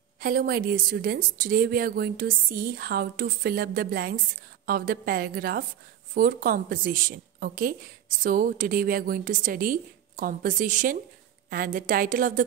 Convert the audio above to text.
Hello my dear students, today we are going to see how to fill up the blanks of the paragraph for composition. Okay, so today we are going to study composition and the title of the